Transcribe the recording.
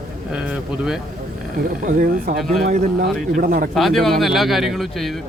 പൊതുവെ അതായത് സാധ്യമായതെല്ലാം ഇവിടെ നടക്കുന്നുണ്ടെന്നാണ് സാധ്യമാകുന്ന എല്ലാ കാര്യങ്ങളും ചെയ്ത്.